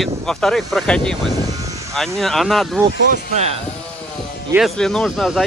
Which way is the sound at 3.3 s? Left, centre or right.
Right.